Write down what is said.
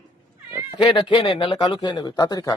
খেয়ে নে, খেয়ে নে, নাহলে কালু খেয়ে নেবে, তাড়াতাড়ি খা।